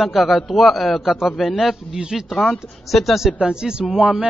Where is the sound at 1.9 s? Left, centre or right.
Right.